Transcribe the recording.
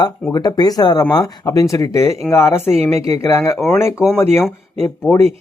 உங்ககிட்ட பேசுறாராமா அப்படின்னு சொல்லிட்டு எங்க அரசையுமே கேட்குறாங்க. உடனே கோமதியும் ஏ போடி,